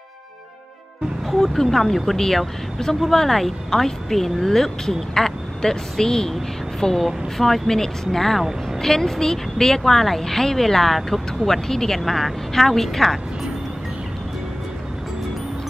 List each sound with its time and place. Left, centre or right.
1.2 s a woman's voice: centre
12.0 s a woman's voice: centre